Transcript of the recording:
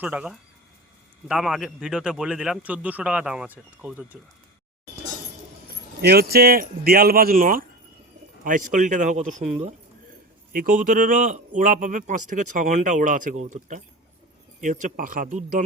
টাকা দাম, আগে ভিডিওতে বলে দিলাম, 1400 টাকা দাম আছে কবুতর জোড়া। এ হচ্ছে দেয়ালবাজ নর, আইস কোয়ালিটিটা দেখো কত সুন্দর। এই কবুতরেরও ওড়া পাবে 5 থেকে 6 ঘন্টা ওড়া আছে কবুতরটা। এ হচ্ছে পাখা, দুর্দান্ত।